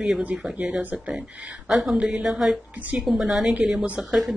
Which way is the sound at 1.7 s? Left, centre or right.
Centre.